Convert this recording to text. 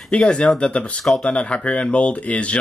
You guys know that the sculpt on that Hyperion mold is